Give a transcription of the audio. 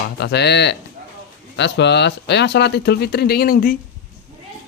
Tasik. Tas, Bos. Oh ya, salat Idul Fitri ndek ning ndi?